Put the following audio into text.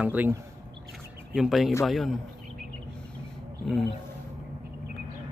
Ring. Yung pa yung iba yun.